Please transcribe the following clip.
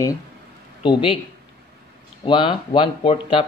Tubig. 1/4 cup.